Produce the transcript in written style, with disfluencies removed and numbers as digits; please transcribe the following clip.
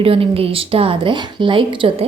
Video ನಿಮಗೆ ಇಷ್ಟ ಆದರೆ ಲೈಕ್ ಜೊತೆ.